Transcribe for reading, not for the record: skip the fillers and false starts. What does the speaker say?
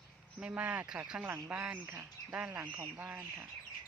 ไม่มากค่ะ ข้างหลังบ้านค่ะ ด้านหลังของบ้านค่ะ